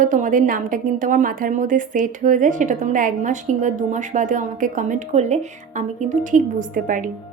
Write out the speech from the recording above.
তোমাদের নামটা কিন্তু আমার মাথার মধ্যে সেট হয়ে যায়, সেটা তোমরা 1 মাস কিংবা 2 মাস বাদেও আমাকে কমেন্ট করলে আমি কিন্তু ঠিক বুঝতে পারি।